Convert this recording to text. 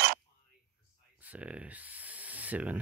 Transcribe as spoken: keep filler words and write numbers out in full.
So seven.